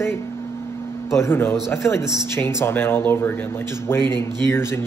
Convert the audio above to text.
But who knows? I feel like this is Chainsaw Man all over again, like just waiting years and